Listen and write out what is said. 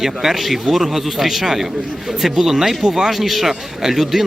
Я перший ворога зустрічаю. Це була найповажніша людина.